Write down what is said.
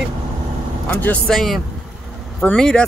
I'm just saying, for me, that's